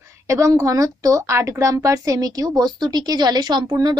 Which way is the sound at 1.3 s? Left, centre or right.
Right.